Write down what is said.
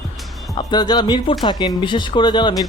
আপনারা যারা মিরপুর থাকেন, বিশেষ করে যারা